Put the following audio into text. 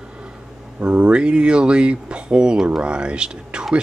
Radially polarized